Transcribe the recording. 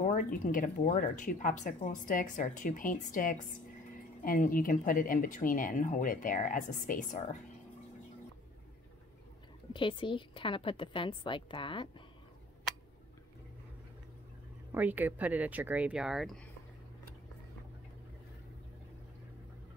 Board, you can get a board or two popsicle sticks or two paint sticks, and you can put it in between it and hold it there as a spacer. Okay, so you can kind of put the fence like that, or you could put it at your graveyard.